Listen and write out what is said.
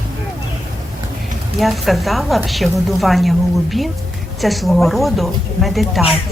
Я сказала б, що годування голубів – це свого роду медитація.